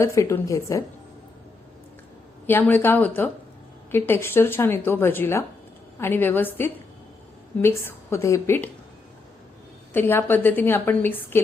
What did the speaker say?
फेटून घ्यायचं आहे. यामुळे काय होतं की टेक्स्चर छान येतो भजीला आणि व्यवस्थित मिक्स होते हे पीठ. तर ह्या पद्धतीने आपण मिक्स केलं.